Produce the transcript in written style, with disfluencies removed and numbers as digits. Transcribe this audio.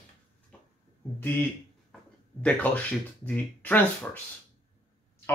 the decal sheet, the transfers.